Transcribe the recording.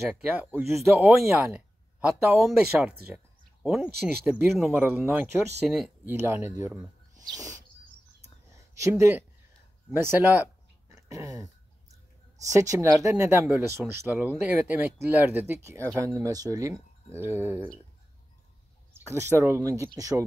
Ya. O %10 yani. Hatta 15 artacak. Onun için işte bir numaralı nankör seni ilan ediyorum ben. Şimdi mesela seçimlerde neden böyle sonuçlar alındı? Evet, emekliler dedik. Efendime söyleyeyim. Kılıçdaroğlu'nun gitmiş olması.